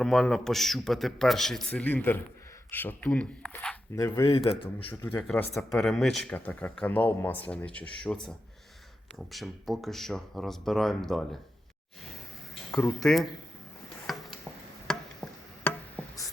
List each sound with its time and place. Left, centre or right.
0.0 s a man's voice: centre
4.9 s speech: centre
12.7 s speech: centre
14.1 s a sound: centre